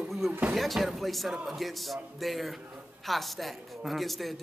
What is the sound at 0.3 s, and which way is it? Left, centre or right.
Speech, right.